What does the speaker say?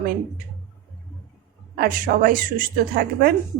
আর সবাই সুস্থ থাকবেন।